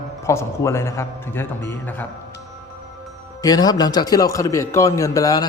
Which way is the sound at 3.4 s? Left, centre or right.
Centre.